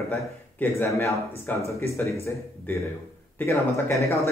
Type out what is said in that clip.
करता है कि एग्जाम में आप इसका आंसर किस तरीके से दे रहे हो, ठीक है ना। मतलब कहने का मतलब।